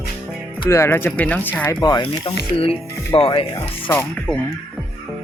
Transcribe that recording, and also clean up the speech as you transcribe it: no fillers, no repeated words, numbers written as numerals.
เกลือเราจะเป็นต้องใช้บ่อยไม่ต้องซื้อบ่อยเอาสองถุง